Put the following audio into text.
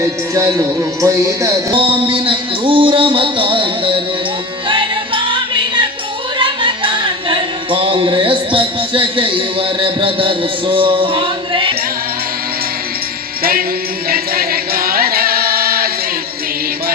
ಹೆಚ್ಚಲು ಕೊಯ್ದ ಬಾಂಬಿನ ಕ್ರೂರ ಮತಾಂಧರು. ಬಾಂಬಿನ ಕ್ರೂರ ಮತಾಂಧರು. ಕಾಂಗ್ರೆಸ್ ಪಕ್ಷಕ್ಕೆ ಇವರೇ ಬ್ರದರ್ಸು. ಕಾಂಗ್ರೆಸ್ ದಂಡ ಸರ್ಕಾರ.